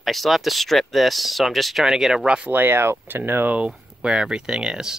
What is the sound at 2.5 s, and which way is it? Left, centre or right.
Speech, right.